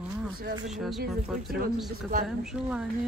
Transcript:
Сейчас мы потрем, загадаем желание.